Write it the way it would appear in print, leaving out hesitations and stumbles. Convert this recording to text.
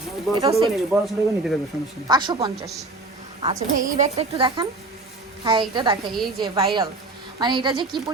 এটাও same। বড় ছোট নিতে পারবে, সমস্যা নেই। 550। আচ্ছা ভাই, এই ব্যাগটা একটু দেখান। হ্যাঁ, এটা দেখে, এই যে ভাইরাল, মানে এটা যে কি।